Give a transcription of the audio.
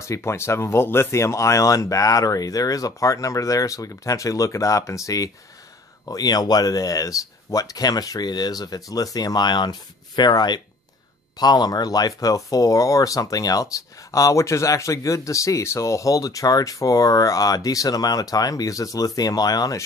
3.7 volt lithium ion battery. There is a part number there, so we can potentially look it up and see, you know, what it is, what chemistry it is, if it's lithium ion ferrite polymer, LiFePO4, or something else, which is actually good to see. So it'll hold a charge for a decent amount of time because it's lithium ion. It